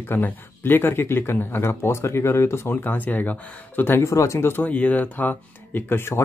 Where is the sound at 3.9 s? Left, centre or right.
Left.